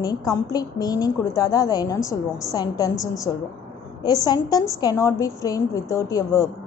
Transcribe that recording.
Complete meaning கொடுத்தா தான் அதை என்னன்னு சொல்லுவோம், சென்டென்ஸ்னு சொல்லுவோம். A sentence cannot be framed without a verb.